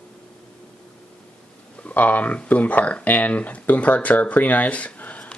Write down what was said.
boom part. And boom parts are pretty nice.